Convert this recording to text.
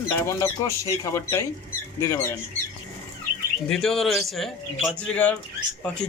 Diamond আপকো সেই খাবারটাই দিতে পারেন। দ্বিতীয়ত রয়েছে বাজরিগার পাখি।